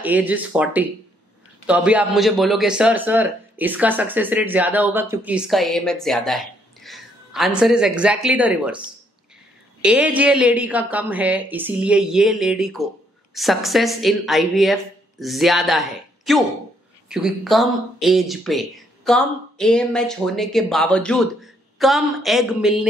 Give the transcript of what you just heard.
Age is 40। तो अभी आप मुझे बोलोगे सर इसका सक्सेस रेट ज्यादा होगा क्योंकि इसका एएमएच ज्यादा है। Answer is exactly the reverse. Age ये लेडी का कम है, इसीलिए ये लेडी को success in IVF ज्यादा है। क्यों? क्योंकि कम एज पे, कम एएमएच होने के बावजूद कम एग मिलने।